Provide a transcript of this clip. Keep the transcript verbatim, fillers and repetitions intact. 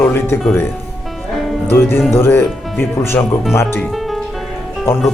ট্রলিতে করে দুই দিন ধরে বিপুল সংখ্যক মাটি অন্য।